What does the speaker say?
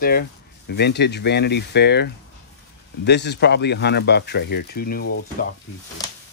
There, vintage Vanity Fair. This is probably $100 right here. Two new old stock pieces.